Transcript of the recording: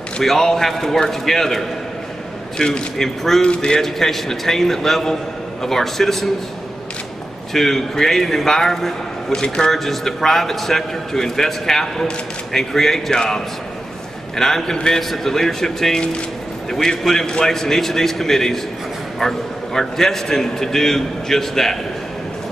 We all have to work together to improve the education attainment level of our citizens, to create an environment which encourages the private sector to invest capital and create jobs. And I'm convinced that the leadership team that we have put in place in each of these committees are destined to do just that.